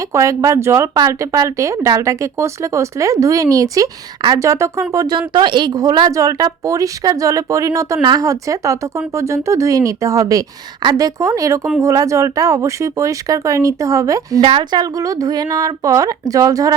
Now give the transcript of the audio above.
কয়েকবার জল পাল্টে পাল্টে ডালটাকে কষলে কষলে ধুয়ে নিয়েছি। আর যতক্ষণ পর্যন্ত এই ঘোলা জলটা পরিষ্কার জলে পরিণত না হচ্ছে ততক্ষণ পর্যন্ত ধুয়ে নিতে হবে। আর দেখুন, এরকম ঘোলা জলটা অবশ্যই পরিষ্কার করে নিতে হবে। ডাল চালগুলো ধুয়ে নেওয়ার পর জল ঝরা।